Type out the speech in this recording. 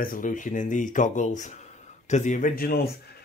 Resolution in these goggles to the originals.